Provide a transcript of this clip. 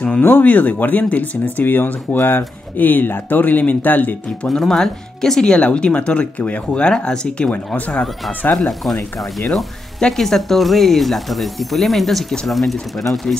En un nuevo video de Guardian Tales. En este video vamos a jugar la torre elemental de tipo normal, que sería la última torre que voy a jugar. Así que bueno, vamos a pasarla con el caballero, ya que esta torre es la torre de tipo elemento, así que solamente se podrá utilizar.